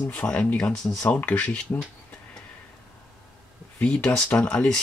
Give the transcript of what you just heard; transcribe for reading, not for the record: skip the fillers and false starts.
Vor allem die ganzen Soundgeschichten. Wie das dann alles